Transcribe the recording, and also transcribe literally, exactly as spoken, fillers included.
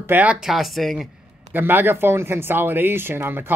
Back testing the megaphone consolidation on the